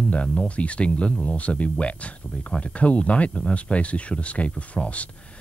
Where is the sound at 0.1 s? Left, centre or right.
Left.